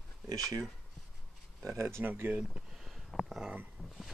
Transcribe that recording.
issue. That head's no good.